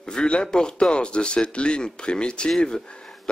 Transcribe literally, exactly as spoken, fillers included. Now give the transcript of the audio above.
Vu l'importance de cette ligne primitive,